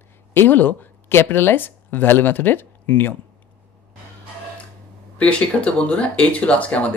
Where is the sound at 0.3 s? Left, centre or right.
Left.